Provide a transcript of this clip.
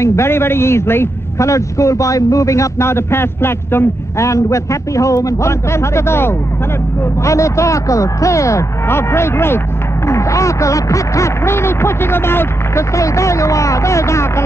Very, very easily. Coloured Schoolboy moving up now to pass Flaxton, and with Happy Home in front of to go. And it's Arkle clear of Great Rates. Arkle, a pet tap, really pushing him out to say, there you are, there's Arkle.